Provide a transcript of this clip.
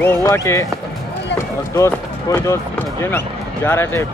वो हुआ कि कोई दोस्त जो ना जा रहे थे।